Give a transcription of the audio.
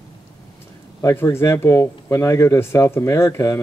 Like, for example, when I go to South America and